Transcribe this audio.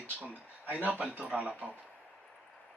ఇచ్చుకుంది, అయినా ఫలితం రాలా పాపం.